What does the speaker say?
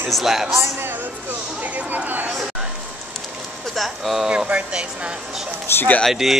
Is laughs. I know, that's cool. It gives me time. What's that? Oh. Your birthday's not showing. She got ID.